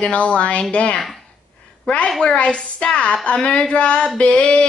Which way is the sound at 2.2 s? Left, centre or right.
Left.